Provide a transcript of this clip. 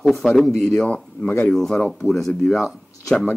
O fare un video, magari ve lo farò pure se vi va, cioè.